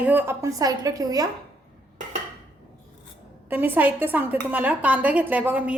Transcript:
हे आपण साईडला ठेवूया. तर मी साहित्य सांगते तुम्हाला. कांदा घेतला आहे बघा मी.